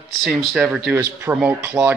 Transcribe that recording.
Seems to ever do is promote clogging.